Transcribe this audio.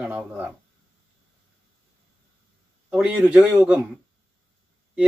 കാണാവുന്നതാണ്. അപ്പോൾ ഈ രുചകയോഗം.